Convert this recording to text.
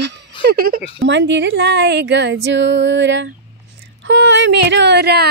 मन्दिर लाई गजुर हो मेरो।